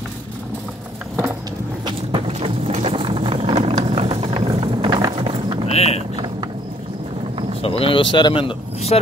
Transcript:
Man. So we're gonna go set them in the